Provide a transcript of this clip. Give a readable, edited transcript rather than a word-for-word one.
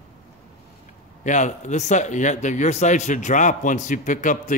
Yeah, this side, yeah, your side should drop once you pick up the